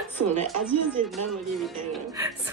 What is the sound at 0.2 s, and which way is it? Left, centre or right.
Speech, right.